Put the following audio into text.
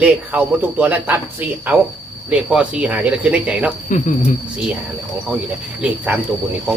เลขเข้าหมดทุกตัวแล้วตัดสี่เอาเลขพ่อ45จะได้ขึ้นในใจเนาะ 45เลยของเขาอยู่แล้วเลขสามตัวบนนี่ของ